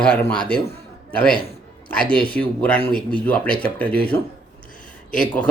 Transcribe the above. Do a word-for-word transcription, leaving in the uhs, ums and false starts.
હર મહાદેવ. હવે આજે શિવપુરાણનું એક બીજું આપણે ચેપ્ટર જોઈશું. એક વખત.